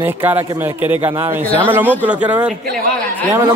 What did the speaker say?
Es cara que me quiere ganar. Enséñame los músculos, quiero ver. Es que le va a ganar. Enséñame los